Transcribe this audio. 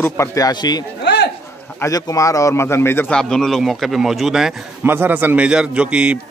पूर्व प्रत्याशी अजय कुमार और मजहर मेजर साहब दोनों लोग मौके पे मौजूद हैं। मजहर हसन मेजर जो कि